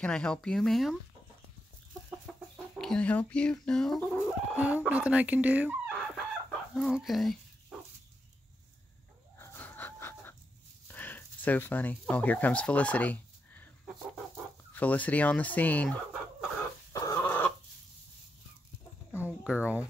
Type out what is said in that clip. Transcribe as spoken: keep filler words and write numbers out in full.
Can I help you, ma'am? Can I help you? No? No? Nothing I can do? Oh, okay. So funny. Oh, here comes Felicity. Felicity on the scene. Oh, girl.